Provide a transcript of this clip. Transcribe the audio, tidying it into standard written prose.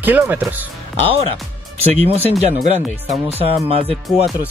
Kilómetros. Ahora, seguimos en Llano Grande, estamos a más de 400